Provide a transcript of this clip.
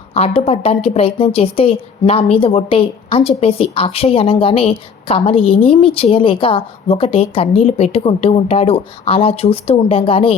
అడ్డుపడ్డానికి ప్రయత్నం చేస్తే నా మీద ఒట్టే అని చెప్పేసి అక్షయ్ అనగానే కమలి ఏమీ చేయలేక ఒకటే కన్నీళ్లు పెట్టుకుంటూ ఉంటాడు. అలా చూస్తూ ఉండంగానే.